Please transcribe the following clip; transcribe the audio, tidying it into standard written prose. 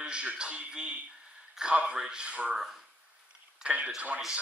Lose your TV coverage for 10 to 20